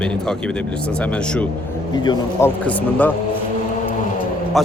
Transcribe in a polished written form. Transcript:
Beni takip edebilirsiniz. Hemen şu videonun alt kısmında.